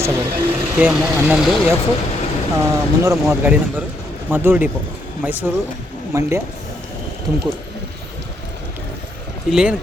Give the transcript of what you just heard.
ಗಾಡಿ KM 11 F 330 ಗಾಡಿ number. Maddur depot, Mysuru, Mandya, Tumakuru. ಇಲ್ಲೇನು.